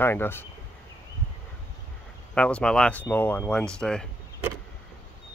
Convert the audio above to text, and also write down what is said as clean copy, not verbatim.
Behind us. That was my last mow on Wednesday.